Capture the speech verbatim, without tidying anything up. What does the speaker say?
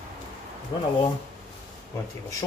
Run along, onto our